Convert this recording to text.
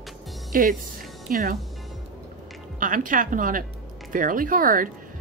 It's, you know, I'm tapping on it fairly hard.